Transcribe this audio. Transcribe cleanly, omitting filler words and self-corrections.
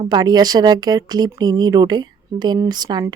বাড়ি আসার আগে আর ক্লিপ নিইনি রোডে। দেন স্নান।